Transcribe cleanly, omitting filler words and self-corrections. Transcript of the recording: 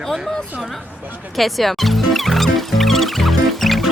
Ondan sonra Kesiyorum.